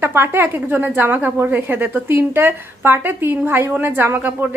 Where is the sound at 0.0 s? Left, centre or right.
Right.